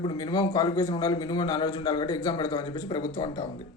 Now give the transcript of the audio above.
ఇప్పుడు minimum qualification ఉండాలి, minimum knowledge ఉండాలి కాబట్టి ఎగ్జామ్ పెడతామని చెప్పేసి ప్రభుత్వం అంటా ఉంది.